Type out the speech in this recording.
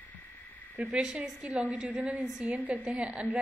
Preparation इसकी longitudinal incision करते हैं।